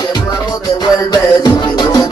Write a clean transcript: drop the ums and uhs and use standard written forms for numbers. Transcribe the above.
Te muevo, te vuelves.